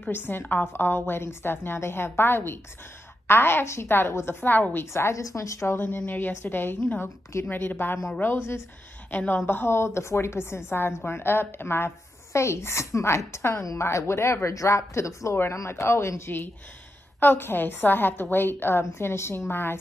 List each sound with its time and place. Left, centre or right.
0.1 s a woman's voice: left
4.4 s a woman's voice: left
4.9 s a woman's voice: left
5.8 s a woman's voice: left
9.5 s a woman's voice: left